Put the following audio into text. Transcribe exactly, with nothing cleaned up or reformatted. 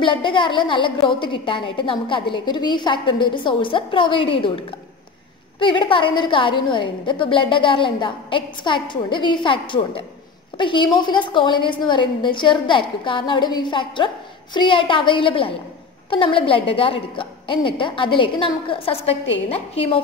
Blood അഗാറിൽ നല്ല growth കിട്ടാനായിട്ട് നമുക്ക് അതിലേക്ക് ഒരു വി ഫാക്ടറിൻ്റെ ഒരു സോഴ്സ് പ്രൊവൈഡ് ചെയ്ത് കൊടുക്കാം. അപ്പോൾ ഇവിടെ പറയുന്ന ഒരു കാര്യം എന്ന് പറയുന്നത്, ഇപ്പോൾ ബ്ലഡ് അഗാറിൽ എന്താ എക്സ് ഫാക്ടറും ഉണ്ട്, വി ഫാക്ടറും ഉണ്ട്. അപ്പോൾ ഹീമോഫിലസ് കോളനീസ് എന്ന് പറയുന്നത് ചെറുതായിരിക്കും, കാരണം അവിടെ V factor free ആയിട്ട് അവൈലബിൾ അല്ല. അപ്പം നമ്മൾ ബ്ലഡ് അഗാർ എടുക്കുക, എന്നിട്ട് അതിലേക്ക് നമുക്ക് സസ്പെക്ട് ചെയ്യുന്ന ഹീമോ